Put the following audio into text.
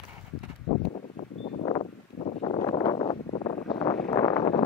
(no speech)